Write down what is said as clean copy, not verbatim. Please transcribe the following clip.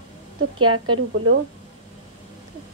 तो क्या करूँ बोलो।